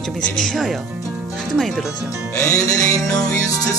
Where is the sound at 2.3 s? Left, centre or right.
Left.